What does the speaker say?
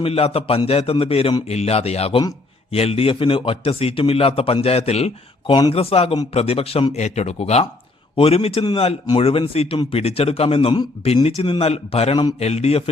ഇല്ലാത്ത പഞ്ചായത്തെന്ന പേരും ഇല്ലാതെയാകും. LDFന് ഒറ്റ സീറ്റുമില്ലാത്ത പഞ്ചായത്തിൽ കോൺഗ്രസ് ആകും പ്രതിപക്ഷം ഏറ്റെടുക്കുക. ഒരുമിച്ച് നിന്നാൽ മുഴുവൻ സീറ്റും പിടിച്ചെടുക്കാമെന്നും ഭിന്നിച്ചു നിന്നാൽ ഭരണം LDF.